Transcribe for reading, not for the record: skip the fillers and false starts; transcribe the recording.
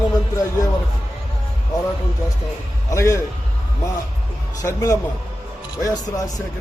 ప్రధానమంత్రి అయ్యే వరకు పోరాటం చేస్తాం. అలాగే మా షర్మిలమ్మ వైఎస్ రాజశేఖర.